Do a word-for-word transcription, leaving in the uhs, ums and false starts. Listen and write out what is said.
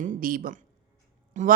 தீபம்.